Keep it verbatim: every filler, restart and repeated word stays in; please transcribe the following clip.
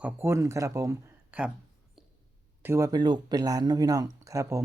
ขอบคุณครับผมครับ ถือว่าเป็นลูกเป็นหลานเนาะพี่น้องครับผม